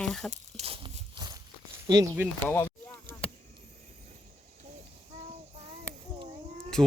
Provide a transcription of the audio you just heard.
นะครับ วินวินบอกว่า